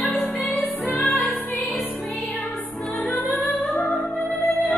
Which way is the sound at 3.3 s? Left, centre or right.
Left.